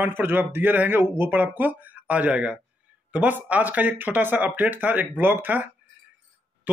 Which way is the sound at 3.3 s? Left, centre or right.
Right.